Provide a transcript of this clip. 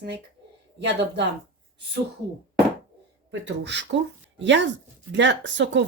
Я додам суху петрушку. Я для соковитості.